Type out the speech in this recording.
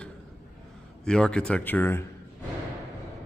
The architecture.